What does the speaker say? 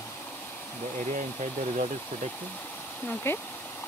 The area inside the resort is protected. Okay.